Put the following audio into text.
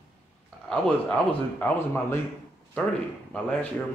I was in my late 30, my last year of